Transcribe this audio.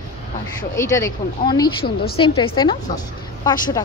500। এইটা দেখুন অনেক সুন্দর, সেম প্রাইস তাই না? 500 টাকা।